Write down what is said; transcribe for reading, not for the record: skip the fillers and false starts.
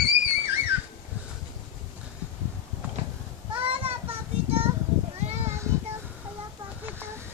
Hola, papito. Hola, papito. Hola, papito.